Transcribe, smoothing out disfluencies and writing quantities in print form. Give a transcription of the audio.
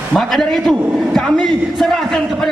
Maka dari itu, kami serahkan kepada